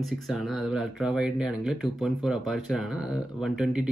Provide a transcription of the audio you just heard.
6 ആണ്. അതുപോലെ അൾട്രാ വൈഡിന്റെ ആണെങ്കിൽ 2.4 അപ്പാർച്ചർ ആണ്. 120.